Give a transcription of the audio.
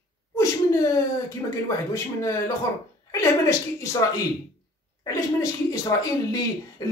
واش من كيما قال واحد، واش من الآخر، علاه ما كي إسرائيل؟ علاش ما كي إسرائيل اللي؟